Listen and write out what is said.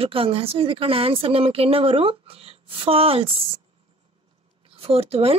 இருக்காங்க. ஸோ இதுக்கான ஆன்சர் நமக்கு என்ன வரும்? False. Fourth one.